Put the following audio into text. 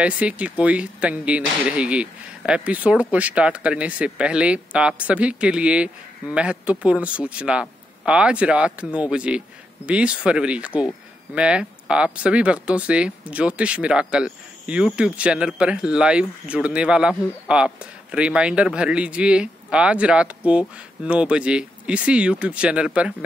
पैसे की कोई तंगी नहीं रहेगी। एपिसोड को स्टार्ट करने से पहले आप सभी के लिए महत्वपूर्ण सूचना। आज रात 9 बजे 20 फरवरी को मैं आप सभी भक्तों से ज्योतिष miracle YouTube channel पर लाइव जुड़ने वाला हूं। आप रिमाइंडर भर लीजिए, आज रात को 9 बजे इसी यूट्यूब चैनल पर।